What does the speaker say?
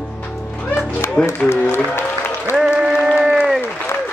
Thanks, everybody. Hey!